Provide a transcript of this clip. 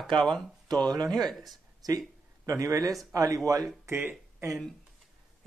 Acaban todos los niveles, ¿sí? Los niveles al igual que en